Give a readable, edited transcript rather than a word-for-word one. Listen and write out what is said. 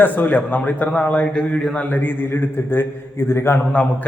രസമില്ല. അപ്പം നമ്മൾ ഇത്ര നാളായിട്ട് വീഡിയോ നല്ല രീതിയിൽ എടുത്തിട്ട് ഇതിൽ കാണുമ്പോൾ നമുക്ക്.